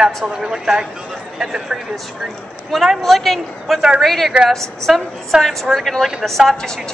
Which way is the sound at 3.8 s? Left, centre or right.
Centre.